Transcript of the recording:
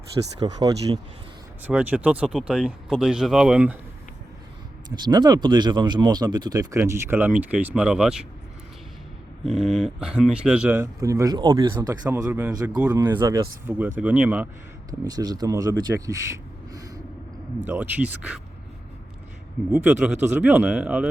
Wszystko chodzi. Słuchajcie, to co tutaj podejrzewałem, znaczy nadal podejrzewam, że można by tutaj wkręcić kalamitkę i smarować. Myślę, że ponieważ obie są tak samo zrobione, że górny zawias w ogóle tego nie ma, to myślę, że to może być jakiś docisk. Głupio trochę to zrobione, ale